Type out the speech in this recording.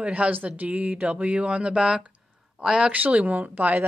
It has the DW on the back. I actually won't buy that.